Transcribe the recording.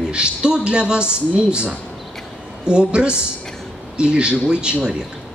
Что для вас муза? Образ или живой человек?